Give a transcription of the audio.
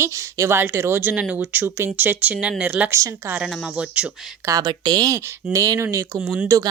ఇవాల్టి రోజున నువ్వు చూపించే చిన్న నిర్లక్ష్యం కారణం అవ్వచ్చు. కాబట్టి నేను నీకు ముందుగా.